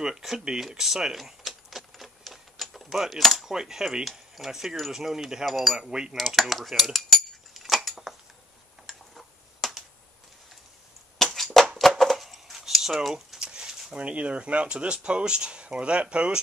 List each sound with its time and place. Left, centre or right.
0.0 s a sound: centre
3.4 s speech: centre
5.4 s speech: centre
5.8 s speech: centre
6.1 s cutlery: centre
8.8 s typing: centre
11.3 s a sound: centre
13.1 s a sound: centre
13.9 s speech: right